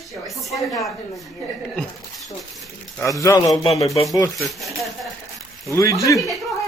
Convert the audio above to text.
Ну, понятно діло. Що? Отжала у мами бабоси. Луїджі. Не трогай.